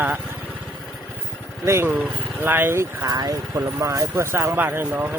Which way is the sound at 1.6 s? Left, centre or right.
Right.